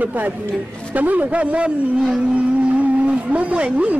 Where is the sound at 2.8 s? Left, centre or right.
Right.